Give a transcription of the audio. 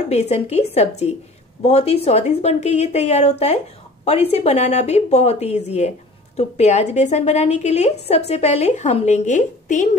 बेसन की सब्जी। बहुत ही स्वादिष्ट बनके ये तैयार होता है और इसे बनाना भी बहुत ही इजी है। तो प्याज बेसन बनाने के लिए सबसे पहले हम लेंगे 3